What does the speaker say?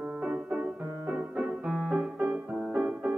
(no speech)